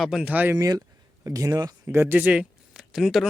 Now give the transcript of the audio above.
आपण 10 ml घेणं गरजेचे आहे. तर मित्रांनो.